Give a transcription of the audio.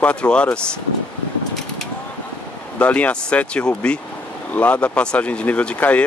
Horas da linha 7 Rubi, lá da passagem de nível de Caieiras.